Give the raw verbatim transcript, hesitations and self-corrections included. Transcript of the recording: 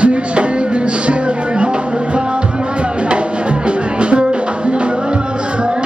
Six million seven hundred thousand thirty-three love songs.